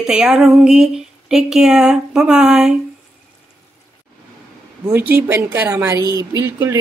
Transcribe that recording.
तैयार रहूँगी। Take care, bye bye. Bhurji बनकर हमारी बिल्कुल।